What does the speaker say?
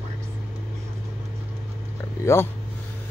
There we go.